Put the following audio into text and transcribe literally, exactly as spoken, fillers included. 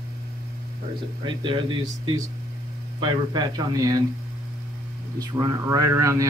Where is it? Right there, these, these fiber patch on the end. Just run it right around the